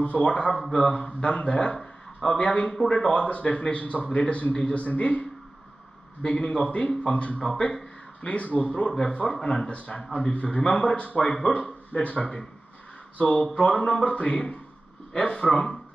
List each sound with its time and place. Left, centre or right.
0.0 s a man's voice: left
0.3 s a man's voice: left
2.2 s a man's voice: left
6.2 s a man's voice: left
8.2 s a man's voice: left
9.3 s a man's voice: centre
9.7 s a man's voice: left